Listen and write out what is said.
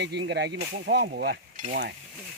กินก็ได้กินบักพ้องๆบ่วะห่วย